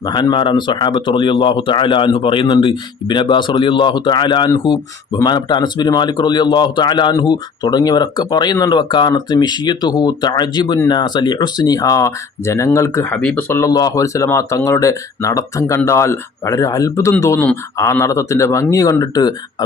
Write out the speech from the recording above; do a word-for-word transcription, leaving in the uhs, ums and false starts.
മഹാന്മാരാണ് സ്വഹാബത്ത് റളിയല്ലാഹു തആല അൻഹു പറയുന്നുണ്ട്. ഇബ്നു അബ്ബാസ് റളിയല്ലാഹു തആല അൻഹു, ബഹുമാനപ്പെട്ട അനസ് ബിൻ മാലിക് റളിയല്ലാഹു തആല അൻഹു തുടങ്ങിയവരൊക്കെ പറയുന്നുണ്ട്, വക്കാനത്ത് മിഷിയത്തുഹു തഅജിബുന്നാസ ലിഹുസ്നിഹാ, ജനങ്ങൾക്ക് ഹബീബ് സല്ലല്ലാഹു അലൈഹി വസല്ലമ തങ്ങളുടെ നടത്തം കണ്ടാൽ വളരെ അത്ഭുതം തോന്നും. ആ നടത്തത്തിന്റെ ഭംഗി കണ്ടിട്ട്.